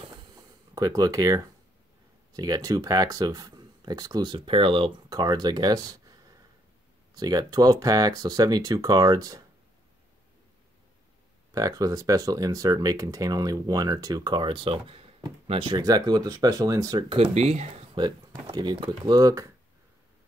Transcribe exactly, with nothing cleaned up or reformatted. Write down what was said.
Quick look here. So you got two packs of exclusive parallel cards, I guess. So you got twelve packs, so seventy-two cards. Packs with a special insert may contain only one or two cards. So I'm not sure exactly what the special insert could be, but give you a quick look.